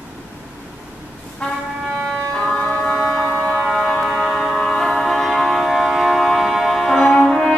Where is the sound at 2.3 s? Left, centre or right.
Centre.